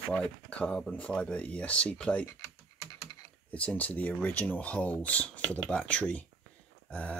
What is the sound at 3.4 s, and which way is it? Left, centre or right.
Speech, centre.